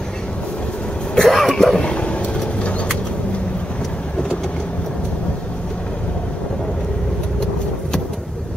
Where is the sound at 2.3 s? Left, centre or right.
Left.